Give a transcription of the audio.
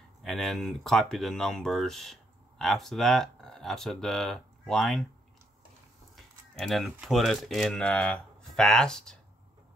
And then copy the numbers after that, after the line, and then put it in fast.